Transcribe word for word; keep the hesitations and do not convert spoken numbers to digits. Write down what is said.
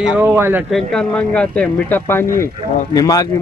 वो वाला टैंकर मंगाते हैं, मीठा पानी नमाज में।